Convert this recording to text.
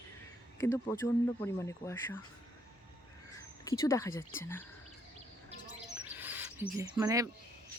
কিন্তু প্রচণ্ড পরিমাণে কুয়াশা, কিছু দেখা যাচ্ছে না। এই যে মানে।